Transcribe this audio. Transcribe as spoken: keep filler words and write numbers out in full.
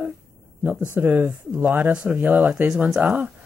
not the sort of lighter sort of yellow like these ones are.